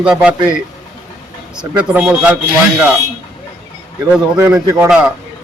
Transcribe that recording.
Janata party సభ్యత్వ నమోదు కార్యక్రమం భాగంగా ఈరోజు ఉదయం నుంచి కూడా